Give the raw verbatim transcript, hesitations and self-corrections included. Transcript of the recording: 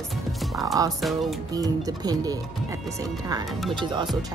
While also being dependent at the same time, which is also challenging.